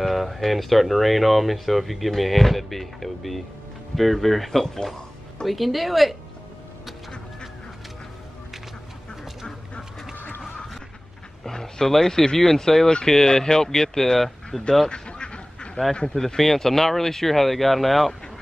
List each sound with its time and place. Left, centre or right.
0.0 s speech: centre
5.4 s speech: centre
10.1 s a sound: left
11.4 s dog: centre
12.0 s speech: centre
14.9 s quack: left
16.3 s speech: centre